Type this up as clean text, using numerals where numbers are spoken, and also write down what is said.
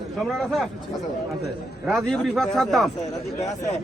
সম্রাট আছে? আছে। রাজীব রিফাত সাদ্দাম।